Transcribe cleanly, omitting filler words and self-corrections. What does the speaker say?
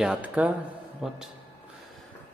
Площадка. Вот.